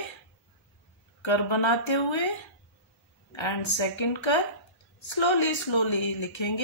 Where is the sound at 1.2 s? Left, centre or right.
Left.